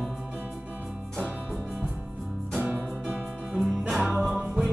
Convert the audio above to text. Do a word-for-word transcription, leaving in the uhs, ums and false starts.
And now I'm waiting.